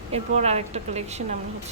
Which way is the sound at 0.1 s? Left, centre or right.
Right.